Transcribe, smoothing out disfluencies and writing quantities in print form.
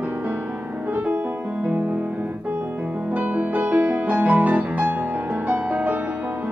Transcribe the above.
(no speech)